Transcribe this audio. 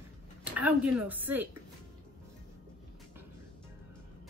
I'm getting sick.